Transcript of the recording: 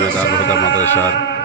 দারুল হুদা মাদ্রাসার।